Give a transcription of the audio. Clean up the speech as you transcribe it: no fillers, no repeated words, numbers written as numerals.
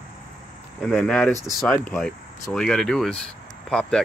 And then that is the side pipe. So all you got to do is pop that.